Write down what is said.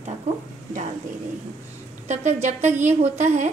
को डाल दे रही हूँ। तब तक जब तक ये होता है।